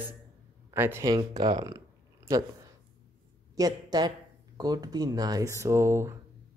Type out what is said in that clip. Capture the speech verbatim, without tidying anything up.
I think, um, but yeah, that could be nice. So.